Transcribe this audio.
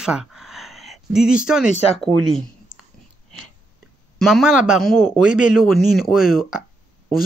Didi Stone esakoli mama na bango, oyebi eloko nini oyo?